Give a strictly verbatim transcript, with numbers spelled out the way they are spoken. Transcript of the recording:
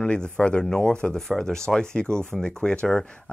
The further north or the further south you go from the equator.